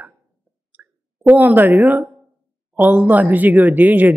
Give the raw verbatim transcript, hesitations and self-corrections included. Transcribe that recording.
O anda diyor Allah bizi gör deyince.